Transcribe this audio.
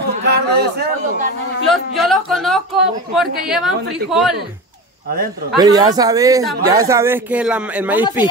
Yo los conozco porque llevan frijol. Adentro. Pero ya sabes que el maíz.